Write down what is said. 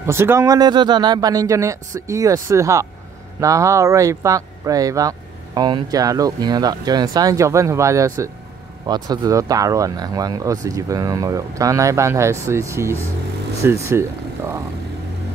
我是刚刚列车长，来809年11月4号，然后瑞芳翁家路营业到9点39分出发就是，哇，车子都大乱了，玩20几分钟都有。刚刚那一班才47、4次，对吧？